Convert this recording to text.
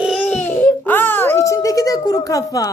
Aa, içindeki de kuru kafa.